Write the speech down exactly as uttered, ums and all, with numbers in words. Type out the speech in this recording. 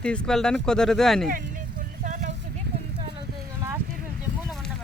తీసుకువెళ్ళడానికి కుదరదు అని. అన్ని కొన్నిసార్లు అవుతుంది, కొన్నిసార్లు అవుతుంది. లాస్ట్ ఇయర్ మేము జమ్మూలో ఉన్నాం.